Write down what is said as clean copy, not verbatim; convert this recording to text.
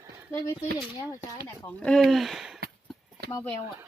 เลยไปซื้ออย่างเงี้ยมาใช้เนี่ยของ เออ มาเวลอ่ะ